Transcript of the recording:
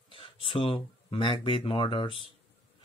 So Macbeth murders.